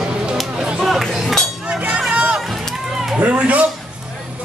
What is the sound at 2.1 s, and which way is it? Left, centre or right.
Run, right.